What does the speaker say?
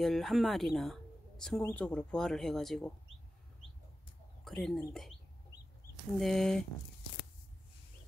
11마리나 성공적으로 부화를 해가지고 그랬는데, 근데.